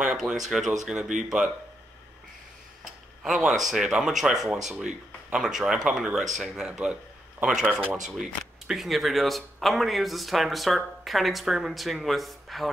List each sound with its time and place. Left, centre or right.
0.0 s speech: centre
3.3 s speech: centre